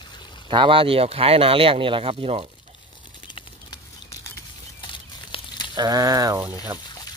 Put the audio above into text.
กะว่าสิเอาขายหน้าแล้งนี่แหละครับพี่น้อง อ้าว นี่ครับ